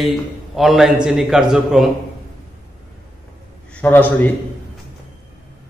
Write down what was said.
এই অনলাইন শ্রেণী কার্যক্রম সরাসরি।